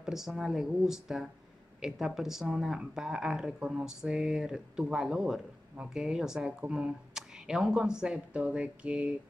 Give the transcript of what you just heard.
Persona le gusta, esta persona va a reconocer tu valor, ¿ok? O sea, como es un concepto de que